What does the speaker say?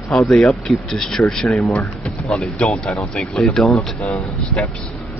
How they upkeep this church anymore. Well, they don't, I don't think. They don't. Look at the steps.